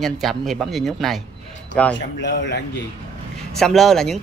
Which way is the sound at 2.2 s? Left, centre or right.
Left.